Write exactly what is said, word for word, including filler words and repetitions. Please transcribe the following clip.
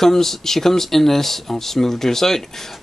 Comes she comes in this, I'll just move her to the side.